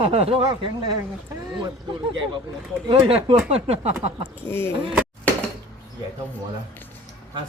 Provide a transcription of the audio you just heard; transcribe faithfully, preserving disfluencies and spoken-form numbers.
สุขภาพแข็งแรง ดูใหญ่กว่าหัวคน เอ้ยใหญ่กว่า โอเค ใหญ่เท่าหัวแล้ว